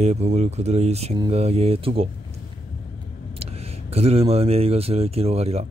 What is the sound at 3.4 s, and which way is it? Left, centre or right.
Speech, right.